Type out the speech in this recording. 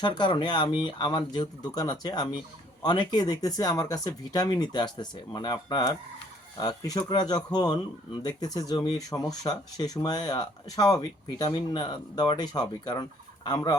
কারণে আমি আমার যেহেতু দোকান আছে, আমি অনেকেই দেখতেছি আমার কাছে ভিটামিন নিতে আসতেছে। মানে আপনার কৃষকরা যখন দেখতেছে জমির সমস্যা, সে সময় স্বাভাবিক ভিটামিন দেওয়াটাই স্বাভাবিক, কারণ আমরা।